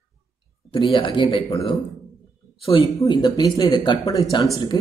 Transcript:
3 again right பண்ணுதோம். So இப்போ இந்த பிளேஸில் இதை கட் பண்ண சான்ஸ் இருக்குது.